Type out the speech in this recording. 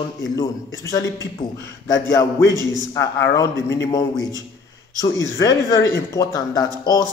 alone, especially people that their wages are around the minimum wage. So it's very, very important that all